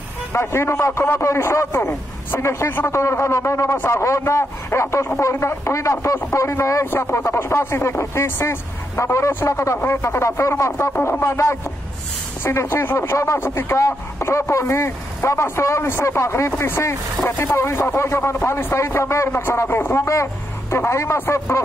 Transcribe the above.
Να γίνουμε ακόμα περισσότεροι. Συνεχίζουμε τον οργανωμένο μας αγώνα, που είναι αυτός που μπορεί να έχει από τα αποσπάσει διεκδικήσεις, να μπορέσει να καταφέρουμε αυτά που έχουμε ανάγκη. Συνεχίζουμε πιο μαχητικά, πιο πολύ, θα είμαστε όλοι σε επαγρύπνηση, γιατί μπορεί το απόγευμα πάλι στα ίδια μέρη να ξαναβρεθούμε και θα είμαστε μπροστά.